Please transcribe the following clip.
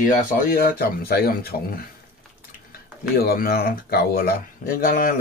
啊，所以咧就唔使咁重，呢個咁樣夠噶啦。一陣間咧。